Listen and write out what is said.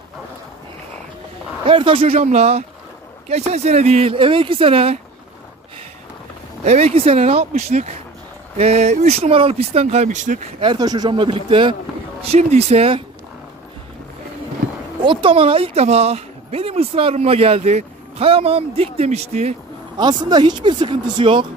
Ertaş hocamla geçen sene değil, evvelki sene ne yapmıştık? 3 numaralı pistten kaymıştık Ertaş hocamla birlikte. Şimdi ise Ottoman'a ilk defa benim ısrarımla geldi. Kayamam dik demişti. Aslında hiçbir sıkıntısı yok.